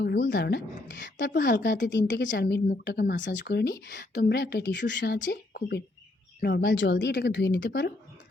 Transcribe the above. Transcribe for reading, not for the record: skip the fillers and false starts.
ভুল ধারণা। তারপর হালকা হাতে 3 থেকে 4 মিনিট মুখটাকে মাসাজ করে নিয়ে তোমরা একটা টিস্যুর সাহায্যে খুব নর্মাল জল দিয়ে এটাকে ধুয়ে নিতে পারো।